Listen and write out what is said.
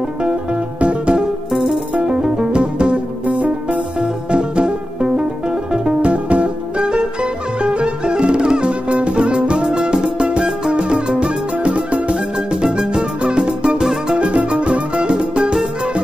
(no speech)